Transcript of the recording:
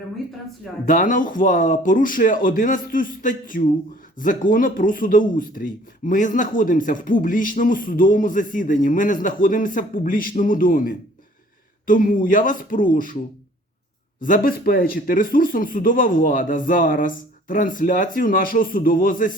Прямій трансляції. Дана ухвала порушує 11 статтю Закону про судоустрій. Ми знаходимося в публічному судовому засіданні. Ми не знаходимося в публічному домі. Тому я вас прошу забезпечити ресурсом судова влада зараз трансляцію нашого судового засідання.